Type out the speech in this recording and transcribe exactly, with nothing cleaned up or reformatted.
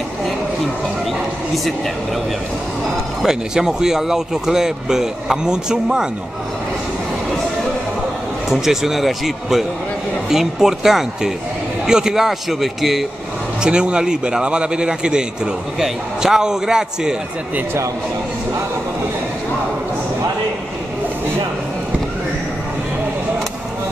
In poi, di settembre ovviamente. Bene, siamo qui all'Autoclub a Monsummano, concessionaria Jeep importante. Io ti lascio perché ce n'è una libera, la vado a vedere anche dentro. Ok. Ciao, grazie. Grazie a te, ciao.